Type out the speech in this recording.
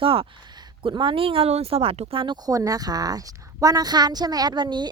ก็ Good morning อรุณสวัสดิ์ทุกท่านทุกคนนะคะ วันอังคารใช่ไหมแอดวันนี้?